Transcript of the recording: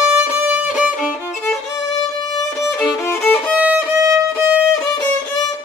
(no speech)